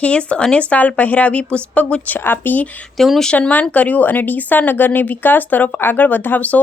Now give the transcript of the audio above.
ખેસ અને શાલ પહેરાવી, પુષ્પગુચ્છ આપી તેઓનું સન્માન કર્યું અને ડીસા નગરને વિકાસ તરફ આગળ વધાવશો.